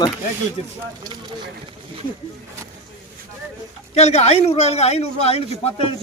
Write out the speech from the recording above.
கேளுங்க 500 ரூபாய்ங்க, 500 ரூபா, 510.